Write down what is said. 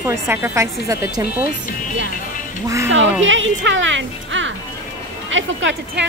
For sacrifices at the temples? Yeah. Wow. So here in Thailand, I forgot to tell.